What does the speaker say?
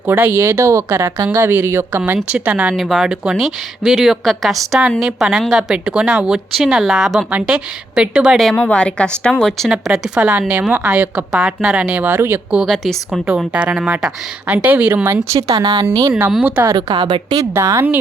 కూడా ఏదో ఒక రకంగా వీరి యొక్క మంచితనాన్ని వాడుకొని వీరి యొక్క కష్టాన్ని పణంగా పెట్టుకొని ఆ వచ్చిన లాభం అంటే పెట్టుబడేమో వారి కష్టం, వచ్చిన ప్రతిఫలాన్నేమో ఆ యొక్క పార్ట్నర్ అనేవారు ఎక్కువగా తీసుకుంటూ ఉంటారనమాట. అంటే వీరు మంచితనాన్ని నమ్ముతారు కాబట్టి దాన్ని.